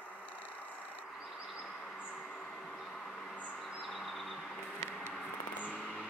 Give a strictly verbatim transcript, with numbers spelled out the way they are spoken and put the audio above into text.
(no speech)